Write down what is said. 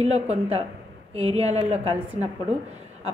కొంత ఏరియాలలో కలిసినప్పుడు.